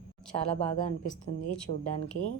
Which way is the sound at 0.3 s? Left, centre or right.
Centre.